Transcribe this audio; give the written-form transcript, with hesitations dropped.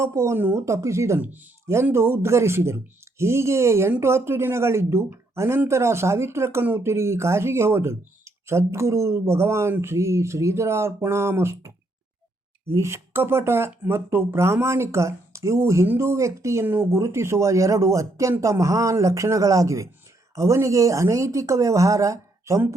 ಆರೋಪವನ್ನು ತಪ್ಪಿಸಿದನು ಎಂದು ಉದ್ಗರಿಸಿದರು. ಹೀಗೆಯೇ 8-10 ದಿನಗಳಿದ್ದು ಅನಂತರ ಸಾವಿತ್ರಕ್ಕನು ತಿರುಗಿ ಕಾಶಿಗೆ ಹೋದಳು. ಸದ್ಗುರು ಭಗವಾನ್ ಶ್ರೀ ಶ್ರೀಧರಾರ್ಪಣಮಸ್ತು. ನಿಷ್ಕಪಟ ಮತ್ತು ಪ್ರಾಮಾಣಿಕ ಇವು ಹಿಂದೂ ವ್ಯಕ್ತಿಯನ್ನು ಗುರುತಿಸುವ ಎರಡು ಅತ್ಯಂತ ಮಹಾನ್ ಲಕ್ಷಣಗಳಾಗಿವೆ. ಅವನಿಗೆ ಅನೈತಿಕ ವ್ಯವಹಾರ.